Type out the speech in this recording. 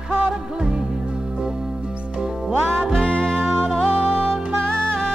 Caught a glimpse, why down on my